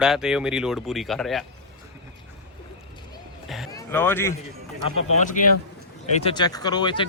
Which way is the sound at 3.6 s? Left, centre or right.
Centre.